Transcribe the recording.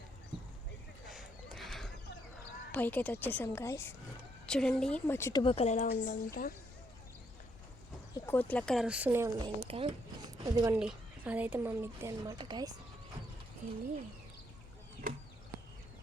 పైకైతే వచ్చేసాం గాయస్. చూడండి మా చుట్టుపక్కల ఎలా ఉందంతా. ఈ కోతులు అక్కడ అరుస్తూనే ఉన్నాయి ఇంకా. అదిగోండి, అదైతే మా మిద్దె అనమాట గాయస్. ఏంది?